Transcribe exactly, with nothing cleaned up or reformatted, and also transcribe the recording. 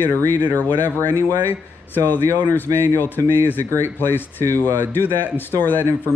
it or read it or whatever anyway. So the owner's manual to me is a great place to uh, do that and store that information.